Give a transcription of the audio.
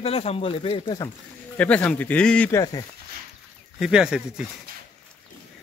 এইফালে চাম ব'ল, এইফালে চাম, এইফালে চাম। তিতি, সেইপে আছে, সেইপে আছে তিতি।